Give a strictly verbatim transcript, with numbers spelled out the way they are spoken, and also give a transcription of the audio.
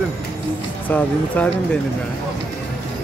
Sağ ol Ümit abim benim ya.